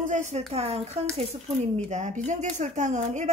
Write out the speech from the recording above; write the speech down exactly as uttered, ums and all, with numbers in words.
비정제 설탕 큰 세 스푼입니다. 비정제 설탕은 일반